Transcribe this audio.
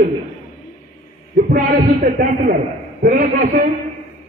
ఇప్పుడు ఆలోచిస్తే చేస్తున్నారు పిల్లల కోసం.